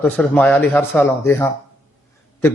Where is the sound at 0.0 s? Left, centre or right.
Centre.